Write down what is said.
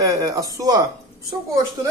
O seu gosto, né?